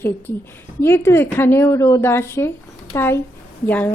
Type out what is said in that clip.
রেখেছি, যেহেতু এখানেও রোদ আসে তাই।